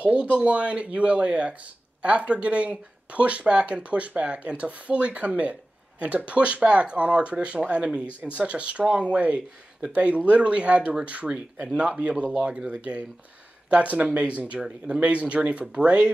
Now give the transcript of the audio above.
Hold the line at ULAX after getting pushed back and pushed back, and to fully commit and to push back on our traditional enemies in such a strong way that they literally had to retreat and not be able to log into the game. That's an amazing journey. An amazing journey for Brave.